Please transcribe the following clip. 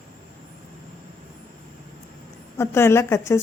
మొత్తం ఇలా కట్ చేసి.